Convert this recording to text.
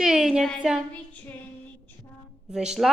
Відчиняться. Відчиняться. Зайшла.